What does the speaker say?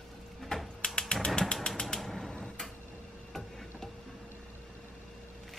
(no speech)